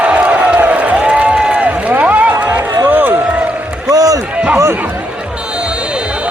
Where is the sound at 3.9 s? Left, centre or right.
Right.